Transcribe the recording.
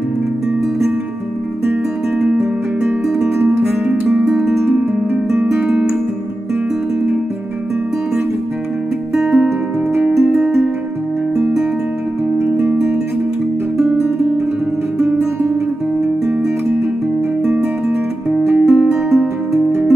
(no speech)